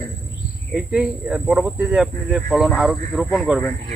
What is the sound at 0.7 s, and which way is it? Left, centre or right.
Speech, centre.